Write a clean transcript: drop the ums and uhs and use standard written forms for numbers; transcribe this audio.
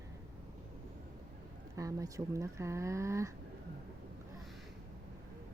พามาชมนะคะ